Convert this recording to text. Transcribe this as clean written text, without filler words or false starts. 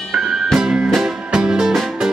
(no speech)